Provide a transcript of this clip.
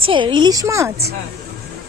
ইলিশ মাছ।